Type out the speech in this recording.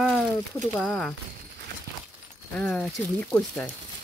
포도가 지금 익고 있어요.